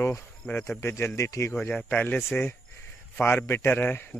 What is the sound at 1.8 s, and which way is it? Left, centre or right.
Speech, left.